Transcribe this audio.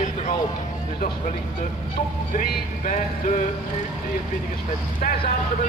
Al. Dus dat is wellicht de top 3 bij de U23'ers met Thijs Aartsen.